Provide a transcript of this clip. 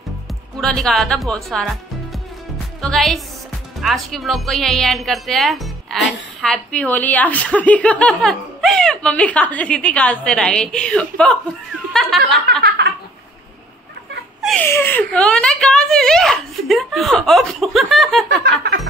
कूड़ा निकाला था बहुत सारा। तो गाइस आज के ब्लॉग को यहीं एंड करते हैं एंड हैप्पी होली आप सभी को। मम्मी खांस रही थी, खांसते रह गई। मम्मी ने खांसी दी।